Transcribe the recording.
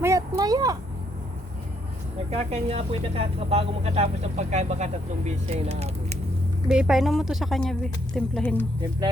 Mayat maya. Nagkakanya po bago makatapos ng pagkain, baka tatlong beses siya inaabot. Be, ipainom mo to sa kanya, be. Timplahin mo. Timpla.